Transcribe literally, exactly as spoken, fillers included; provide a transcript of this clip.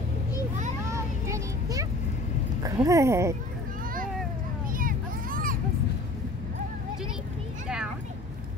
Jenny, here. Good. Jenny, down.